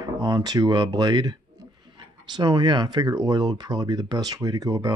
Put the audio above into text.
onto a blade. So yeah, I figured oil would probably be the best way to go about.